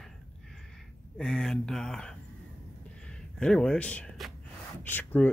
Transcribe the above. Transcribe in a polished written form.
And anyways, screw it.